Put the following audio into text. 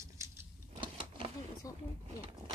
I think, is that one? Yeah.